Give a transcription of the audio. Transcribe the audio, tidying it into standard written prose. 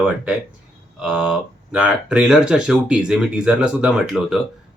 वाटतंय. ट्रेलरच्या शेवटी जे मी टीजरला सुद्धा म्हटलं होतं.